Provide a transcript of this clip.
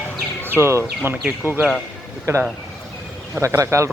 So మనకి ఎక్కువగా ఇక్కడ రకరకాల.